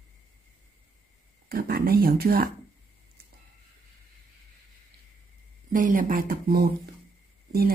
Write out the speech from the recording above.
Các bạn đã hiểu chưa ạ? Đây là bài tập 1. Đây là